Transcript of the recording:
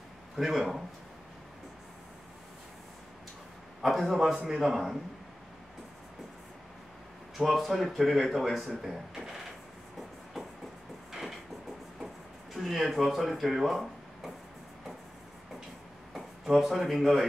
그리고요, 앞에서 봤습니다만 조합 설립 결의가 있다고 했을 때 추진위의 조합 설립 결의와 조합 설립 인가가